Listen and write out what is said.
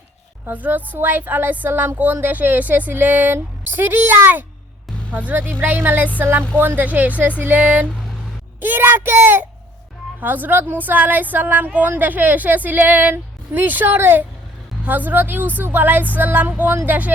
হজরত সুয়াইব আলাইসাল্লাম কোন দেশে এসেছিলেন? সিরিয়ায়। হজরত ইব্রাহিম আলাইসাল্লাম কোন দেশে এসেছিলেন? ইরাকে। হজরত মুসা আলাইসাল্লাম কোন দেশে এসেছিলেন? মিশরে। হজরত ইউসুফ আলাইসাল্লাম কোন দেশে?